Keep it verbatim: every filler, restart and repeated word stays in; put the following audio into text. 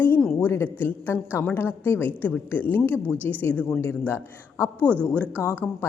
மலையின் ஓரிடத்தில் தன் கமண்டலத்தை வைத்துவிட்டு லிங்க பூஜை செய்து கொண்டிருந்தார். அப்போது ஒரு காகம்.